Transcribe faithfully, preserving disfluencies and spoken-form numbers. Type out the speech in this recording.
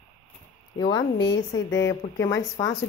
Eu amei essa ideia, porque é mais fácil.